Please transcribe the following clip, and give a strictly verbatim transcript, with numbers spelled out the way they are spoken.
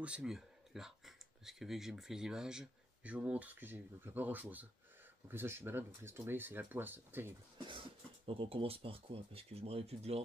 C'est mieux, là. Parce que vu que j'ai fait les images, je vous montre ce que j'ai vu. Donc il n'y a pas grand chose. En plus ça, je suis malade, donc laisse tomber, c'est la poisse, terrible. Donc on commence par quoi? Parce que je me rappelle plus de l'ordre.